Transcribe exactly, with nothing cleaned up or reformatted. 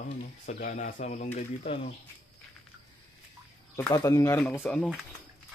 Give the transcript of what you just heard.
Ano, sagana sa malunggay dito, ano. Tatanim nga rin ako sa ano.